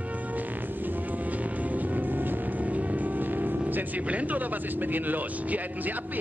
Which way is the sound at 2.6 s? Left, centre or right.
Right.